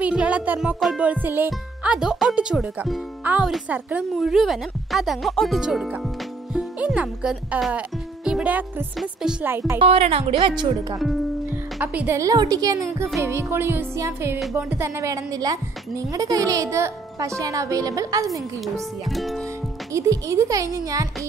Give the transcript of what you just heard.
വീട്ടിലുള്ള തെർമോക്കോൾ ബോൾസില്ലേ, അത് ഒട്ടിച്ചു കൊടുക്കാം. ആ ഒരു സർക്കിൾ മുഴുവനും അതങ്ങ് ഒട്ടിച്ചു കൊടുക്കാം. ഇനി നമുക്ക് ഇവിടെ ക്രിസ്മസ് സ്പെഷ്യലായിട്ട് ഒരെണ്ണം കൂടി വെച്ചു കൊടുക്കാം. അപ്പോൾ ഇതെല്ലാം ഒട്ടിക്കാൻ നിങ്ങൾക്ക് ഫെവിക്കോൾ യൂസ് ചെയ്യാം, ഫെവി ബോണ്ട് തന്നെ വേണമെന്നില്ല. നിങ്ങളുടെ കയ്യിൽ ഏത് പശയാണ് അവൈലബിൾ അത് നിങ്ങൾക്ക് യൂസ് ചെയ്യാം. ഇത് കഴിഞ്ഞ് ഞാൻ ഈ